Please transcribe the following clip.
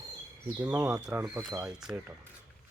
ഇതിമ്മ മാത്രമാണ് ഇപ്പോൾ കായ്ച്ചത് കേട്ടോ.